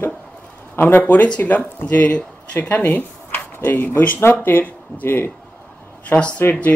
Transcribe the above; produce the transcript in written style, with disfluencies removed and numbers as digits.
আমরা পড়েছিলাম যে সেখানে এই বৈষ্ণবদের যে শাস্ত্রের যে